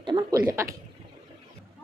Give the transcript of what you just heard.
এটা আমার কলজা পাখি।